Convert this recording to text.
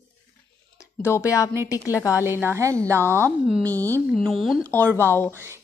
दो पे आपने टिक लगा लेना है, लाम, मीम, नून और वाओ।